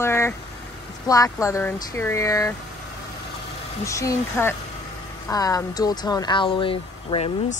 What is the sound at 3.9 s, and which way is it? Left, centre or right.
Speech, centre.